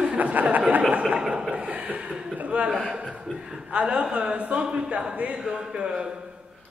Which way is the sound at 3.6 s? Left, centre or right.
Right.